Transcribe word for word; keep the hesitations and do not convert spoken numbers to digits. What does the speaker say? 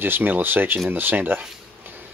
Just mill a section in the centre.